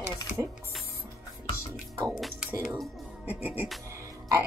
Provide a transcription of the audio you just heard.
Essex. See, she's gold too. I